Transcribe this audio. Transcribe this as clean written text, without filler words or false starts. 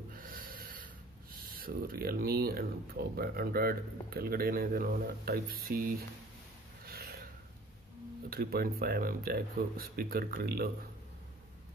So Realme and Android. ಕೆಳಗಡೆ ಏನಿದೆ ನೋಡೋಣ. Type C, 3.5 mm jack, speaker grill.